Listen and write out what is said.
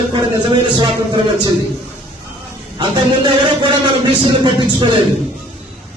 కూడా నిజమైన స్వాతంత్రం వచ్చింది. అంతకుముందు ఎవరూ కూడా మన బీసీలు పట్టించుకోలేదు.